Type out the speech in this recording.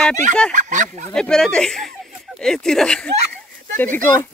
A picar. Espérate. Estira. Te picó.